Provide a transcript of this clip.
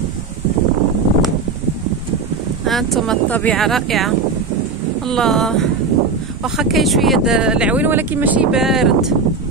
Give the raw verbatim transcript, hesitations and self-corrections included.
هانتوما الطبيعة رائعة الله، واخا كاين شوية العوين ولكن ماشي بارد.